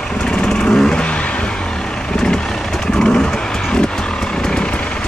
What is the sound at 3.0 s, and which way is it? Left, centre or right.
Vehicle, centre.